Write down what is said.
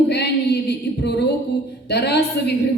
Генієві і пророку Тарасові.